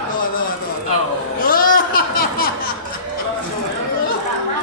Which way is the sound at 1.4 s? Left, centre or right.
Left.